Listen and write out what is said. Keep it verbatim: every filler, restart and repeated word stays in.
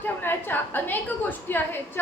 ठेवण्याच्या अनेक गोष्टी आहेत.